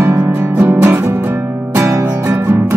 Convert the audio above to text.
(no speech)